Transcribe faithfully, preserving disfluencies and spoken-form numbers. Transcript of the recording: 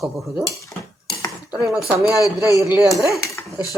ಹಾಕೋಬಹುದು. ಅಥವಾ ನಿಮಗೆ ಸಮಯ ಇದ್ದರೆ ಇರಲಿ ಅಂದರೆ. ಎಷ್ಟು.